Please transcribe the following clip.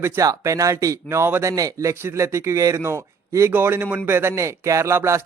ലഭിച്ച penalty Nova തന്നെ ലക്ഷ്യത്തിലെത്തിക്കുകയായിരുന്നു. ഈ ഗോളിന് മുൻപ് തന്നെ കേരള ബ്ലാസ്റ്റേഴ്സ്.